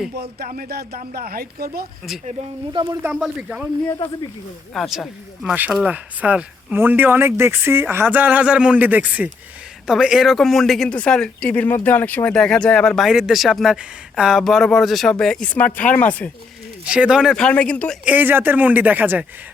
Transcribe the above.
বলতে আমি এটা দামটা হাইট করবো এবং মোটামুটি দাম বলে বিক্রি, আমার নিয়ত আছে বিক্রি করবো। আচ্ছা, মাশাল্লাহ স্যার, মুন্ডি অনেক দেখছি, হাজার হাজার মুন্ডি দেখছি, তবে এরকম মুন্ডি কিন্তু স্যার টিভির মধ্যে অনেক সময় দেখা যায়। আবার বাইরের দেশে আপনার বড় বড় যেসব স্মার্ট ফার্ম আছে, সে ধরনের ফার্মে কিন্তু এই জাতের মুন্ডি দেখা যায়।